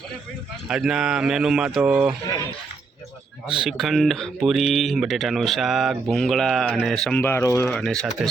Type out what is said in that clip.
આજના મેનુમાં તો શ્રીખંડ, પૂરી, બટેટાનું શાક, ભૂંગળા અને સંભારો અને સાથે.